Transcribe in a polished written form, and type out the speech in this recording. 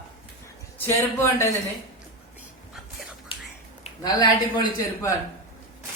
ചെരുപ്പ് ഉണ്ട് ഇതിന്, നല്ല അടിപൊളി ചെരുപ്പാണ്.